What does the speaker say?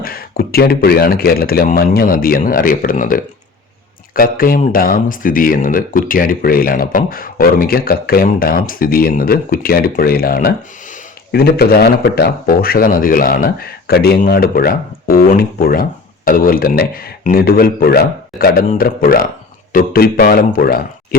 കുറ്റ്യാടിപ്പുഴയാണ് കേരളത്തിലെ മഞ്ഞ നദി എന്ന് അറിയപ്പെടുന്നത്. കക്കയം ഡാം സ്ഥിതി ചെയ്യുന്നത് കുറ്റ്യാടിപ്പുഴയിലാണ്. അപ്പം ഓർമ്മിക്കുക, കക്കയം ഡാം സ്ഥിതി ചെയ്യുന്നത് കുറ്റ്യാടിപ്പുഴയിലാണ്. ഇതിന്റെ പ്രധാനപ്പെട്ട പോഷക നദികളാണ് കടിയങ്ങാട് പുഴ, ഓണിപ്പുഴ, അതുപോലെ തന്നെ നെടുവൽ പുഴ, കടന്ത്രപ്പുഴ, തൊട്ടിൽപ്പാലം പുഴ.